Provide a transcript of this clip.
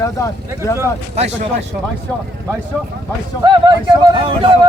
2000, 2000, 2200, 2200, 2200, 2200।